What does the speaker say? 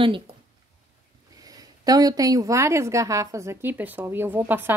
Então, eu tenho várias garrafas aqui, pessoal, e eu vou passar.